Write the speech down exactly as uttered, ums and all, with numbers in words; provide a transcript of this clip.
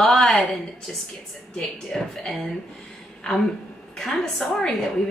And it just gets addictive. And I'm kind of sorry that we've